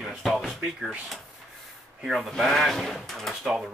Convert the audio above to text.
To install the speakers here on the back. I'm going to install the